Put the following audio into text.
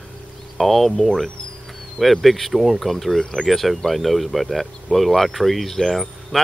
All morning. We had a big storm come through. I guess everybody knows about that. Blew a lot of trees down.